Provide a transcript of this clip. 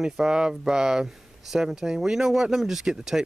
25 by 17. Well, you know what? Let me just get the tape.